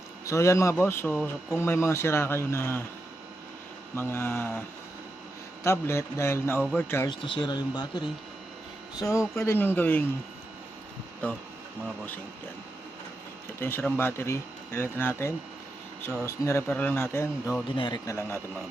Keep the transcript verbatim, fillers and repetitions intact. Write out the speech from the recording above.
So yan mga boss, so kung may mga sira kayo na mga tablet dahil na overcharge, nasira yung battery, so pwede nyo gawing to mga bossing yan. So, ito yung sirang battery, pilitin natin. So nirepair lang natin, do dinirect na lang natin mga.